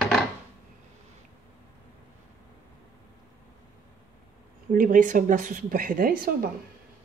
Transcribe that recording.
واللي بغى يصوب la sauce بوحدها يصوبها.